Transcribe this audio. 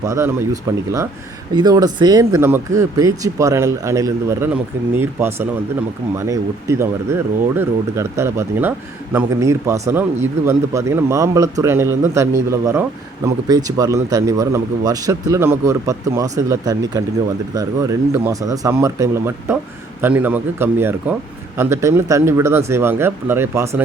அதை நம்ம யூஸ் பண்ணிக்கலாம். இதோட சேர்ந்து நமக்கு பேச்சிப்பாறை அணையிலேருந்து வர்ற நமக்கு நீர் பாசனம் வந்து நமக்கு மனையை ஒட்டி தான் வருது. ரோடுக்கு அடுத்தால பார்த்திங்கன்னா நமக்கு நீர் பாசனம். இது வந்து பார்த்திங்கன்னா மாம்பழத்துறை அணையிலேருந்து தண்ணி இதில் வரும். நமக்கு பேச்சிப்பாறையிலேருந்து தண்ணி வரும். நமக்கு வருஷத்தில் நமக்கு ஒரு 10 மாதம் இதில் தண்ணி கண்டினியூ வந்துட்டு தான் இருக்கும். 2 மாதம், அதாவது சம்மர் டைமில் மட்டும் தண்ணி நமக்கு கம்மியாக இருக்கும். அந்த டைமில் தண்ணி விட தான் செய்வாங்க. நிறைய பாசனம்.